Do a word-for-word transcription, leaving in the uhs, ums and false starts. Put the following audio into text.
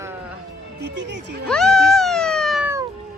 Wow!